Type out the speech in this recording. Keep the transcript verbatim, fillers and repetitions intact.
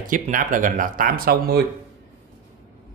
Chip Snapdragon là tám sáu mươi.